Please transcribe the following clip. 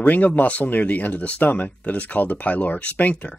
Ring of muscle near the end of the stomach that is called the pyloric sphincter.